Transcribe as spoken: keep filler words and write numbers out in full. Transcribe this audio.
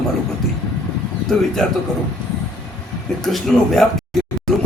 મારો પતિ. તો વિચાર તો કરો કે કૃષ્ણનો વ્યાપ કેટલો.